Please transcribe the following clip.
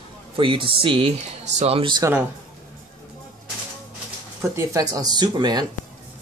for you to see. So I'm just gonna put the effects on Superman.